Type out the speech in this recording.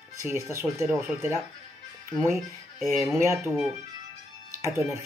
Si estás soltero o soltera, muy a tu energía.